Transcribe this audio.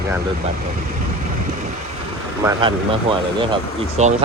งานรถบัสครับ มาทันมาฮอดแล้วเด้อครับ อีกสอง